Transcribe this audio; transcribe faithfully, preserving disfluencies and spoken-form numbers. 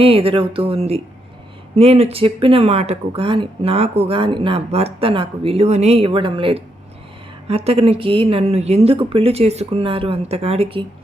ఎదురవుతూ ఉంది. నేను చెప్పిన మాటకు కానీ నాకు కానీ నా భర్త నాకు విలువనే ఇవ్వడం లేదు. అతనికి నన్ను ఎందుకు పెళ్లి చేసుకున్నారు అంతకాడికి?